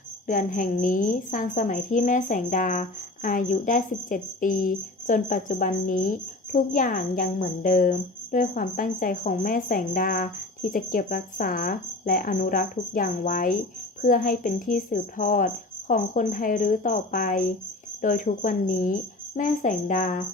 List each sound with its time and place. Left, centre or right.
0.3 s a woman's voice: left